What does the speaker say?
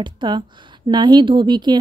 बैठता, ना ही धोबी के।